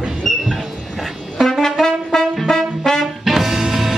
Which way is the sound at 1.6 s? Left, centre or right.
Centre.